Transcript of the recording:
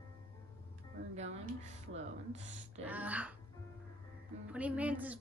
We're going slow and steady. Putting Pants is.